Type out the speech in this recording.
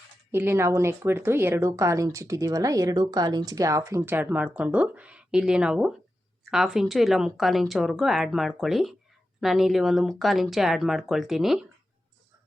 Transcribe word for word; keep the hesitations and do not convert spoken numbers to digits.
ಇಲ್ಲಿ ನಾವು neck width ಎರಡು ಕಾಲು ಇಂಚ್ ಇಟ್ಟಿದ್ದೀವಲ್ಲ, ಎರಡು ಕಾಲು ಇಂಚ್ಗೆ half inch add ಮಾಡಿಕೊಂಡು ಇಲ್ಲಿ ನಾವು ಹಾಫ್ ಇಂಚು ಇಲ್ಲ ಮುಕ್ಕಾಲು ಇಂಚುವರೆಗೂ ಆ್ಯಡ್ ಮಾಡ್ಕೊಳ್ಳಿ. ನಾನಿಲ್ಲಿ ಒಂದು ಮುಕ್ಕಾಲು ಇಂಚು ಆ್ಯಡ್ ಮಾಡ್ಕೊಳ್ತೀನಿ.